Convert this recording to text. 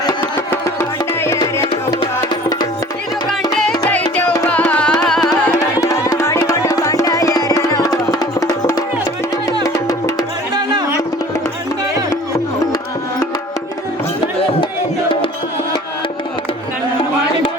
ಬಂಡ ಏರ್ಯನವ್ವ. ಇದು ಕಂಡೈತವ್ವ, ಗಂಡನ ಮಾಡಿಕೊಂಡು ಬಂಡ ಏರ್ಯನವ್ವ.